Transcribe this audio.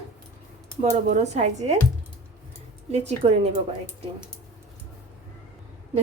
বড় বড় সাইজের লেচি করে নেব কয়েকটি।